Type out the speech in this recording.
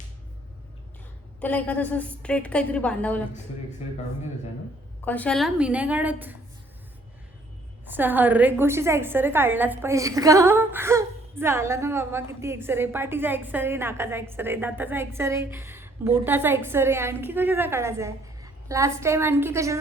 त्याला एखादं असं स्ट्रेट काहीतरी बांधावं लागतं. X ray x ray काढून घ्यायचा आहे ना? कशाला? मी नाही काढत. हर एक गोष्टीचा एक्सरे काढलाच पाहिजे का? झाला ना बाबा, किती एक्सरे? पाठीचा एक्सरे, नाकाचा एक्सरे, दाताचा एक्सरे, बोटाचा एक्सरे, आणखी कशाचा काढायचा आहे? लास्ट टाइम आणखी कशाचा?